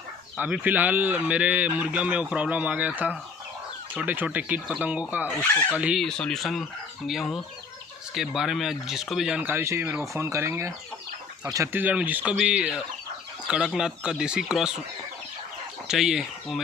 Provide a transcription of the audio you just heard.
अभी फ़िलहाल मेरे मुर्गियों में वो प्रॉब्लम आ गया था छोटे छोटे कीट पतंगों का, उसको कल ही सॉल्यूशन दिया हूँ। इसके बारे में जिसको भी जानकारी चाहिए मेरे को फ़ोन करेंगे। और छत्तीसगढ़ में जिसको भी कड़कनाथ का देसी क्रॉस चाहिए वो।